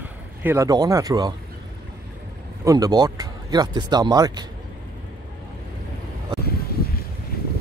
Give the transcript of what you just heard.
Hela dagen här tror jag. Underbart. Grattis Danmark.